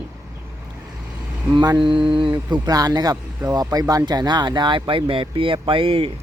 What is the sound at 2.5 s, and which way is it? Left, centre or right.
Speech, right.